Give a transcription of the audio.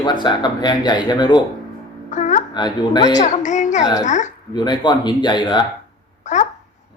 วัดสระกำแพงใหญ่ใช่ไหมลูก ครับ อยู่ใน วัดจากกำแพงใหญ่นะ อยู่ในก้อนหินใหญ่เหรอ ครับ